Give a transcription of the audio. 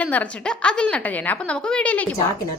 നിറച്ചിട്ട് അതിൽ നട്ട ചേന. അപ്പം നമുക്ക് വീഡിയോയിലേക്ക് പോകാം. ചാക്കിനകത്ത്.